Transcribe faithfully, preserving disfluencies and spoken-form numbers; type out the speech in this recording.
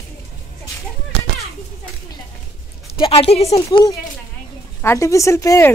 क्या आर्टिफिशियल फूल, आर्टिफिशियल पेड़।